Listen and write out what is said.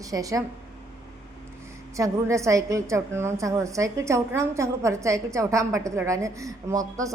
ശേഷം ചങ്ക്രുവിന്റെ cycle ചവിട്ടണം, ചങ്ക്രു cycle ചവിട്ടണം, ചങ്ക്രു പറയും cycle ചവിട്ടാൻ പറ്റത്തില്ല, അതിന് മൊത്തം.